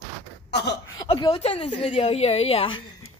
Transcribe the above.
Okay, let's end this video here, yeah.